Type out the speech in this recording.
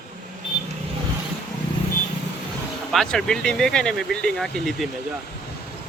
પાછળ બિલ્ડિંગ દેખાય ને, મેં બિલ્ડિંગ આખી લીધી મેં, જો.